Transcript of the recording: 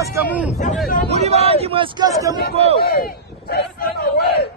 Muli bangi, mwesikesikemuko.